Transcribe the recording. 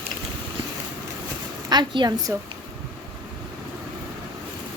আর কি আনছো?